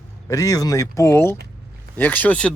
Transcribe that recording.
Рівний пол. Якщо